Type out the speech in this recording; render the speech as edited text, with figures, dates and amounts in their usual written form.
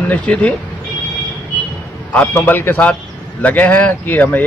निश्चित ही आत्मबल के साथ लगे हैं कि हम।